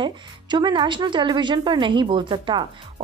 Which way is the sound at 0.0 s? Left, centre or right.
Centre.